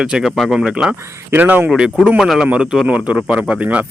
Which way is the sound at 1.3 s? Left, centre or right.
Right.